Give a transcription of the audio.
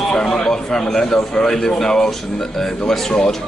Farmer bought a farmer land out where I live now, out in the West Road.